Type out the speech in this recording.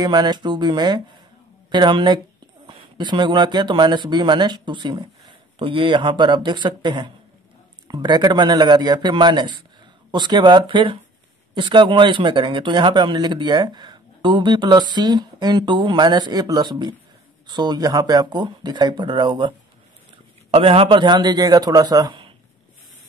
Minus 2b में, फिर हमने इसमें गुणा किया तो minus b minus 2c में। तो ये यहाँ पर आप देख सकते हैं ब्रैकेट मैंने लगा दिया, फिर माइनस, उसके बाद फिर इसका गुणा इसमें करेंगे तो यहाँ पे हमने लिख दिया है 2b plus c into minus a plus b। So यहाँ पे आपको दिखाई पड़ रहा होगा। अब यहाँ पर ध्यान दीजिएगा थोड़ा सा।